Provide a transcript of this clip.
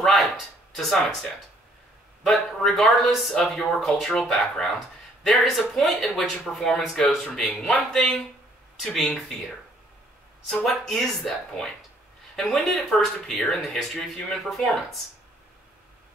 Right, to some extent. But regardless of your cultural background, there is a point at which a performance goes from being one thing to being theater. So what is that point? And when did it first appear in the history of human performance?